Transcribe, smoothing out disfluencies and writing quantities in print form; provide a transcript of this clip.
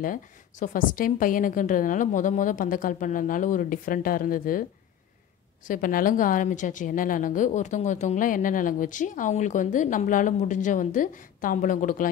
So first time பையனுக்குன்றதுனால மொத பந்தக்கால் பண்ணதுனால ஒரு டிஃப்ரெண்ட்டாக இருந்தது. ஸோ இப்போ நலங்கு ஆரம்பித்தாச்சு. எண்ணெய் நலங்கு ஒருத்தவங்க ஒருத்தவங்களாம் எண்ணெய் நலங்கு வச்சு அவங்களுக்கு வந்து நம்மளால் முடிஞ்ச வந்து தாம்பூலம் கொடுக்கலாம்.